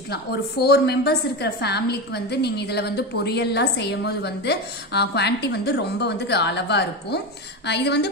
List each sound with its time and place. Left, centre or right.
0.1 s a woman's voice: left